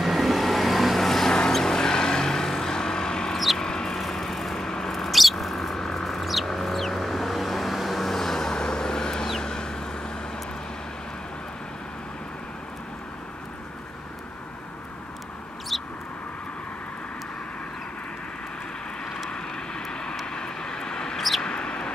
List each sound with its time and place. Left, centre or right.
0.0 s vehicle: centre
3.5 s a sound: centre
5.3 s bird: centre
6.4 s vehicle: centre
15.7 s a sound: centre
19.0 s vehicle: centre